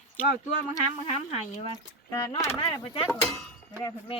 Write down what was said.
เว้าตัวมึงห้ำมึงห้ำไห้อยู่ว่าแต่น้อยมาแล้วบ่จักว่าบ่ได้เพิ่นแม่